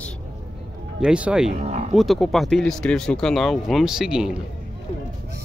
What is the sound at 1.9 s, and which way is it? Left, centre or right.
Speech, centre.